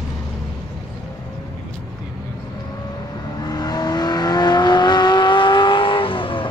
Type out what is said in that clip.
(no speech)